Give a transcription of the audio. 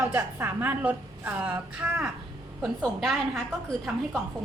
เราจะสามารถลด ค่าขนส่งได้นะคะ ก็คือทำให้กล่องโฟม